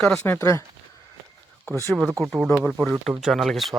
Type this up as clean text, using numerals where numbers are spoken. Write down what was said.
ನಮಸ್ಕಾರ ಸ್ನೇಹಿತರೆ, ಕೃಷಿ ಬದುಕು 244 ಯೂಟ್ಯೂಬ್ ಚಾನಲ್ಗೆ ಸ್ವಾಗತ.